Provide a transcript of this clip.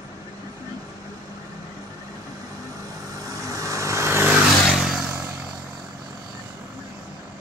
(no speech)